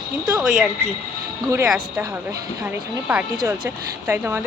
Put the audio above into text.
কিন্তু ওই আর কি, ঘুরে আসতে হবে। আর এখানে পার্টি চলছে, তাই তোমাদের।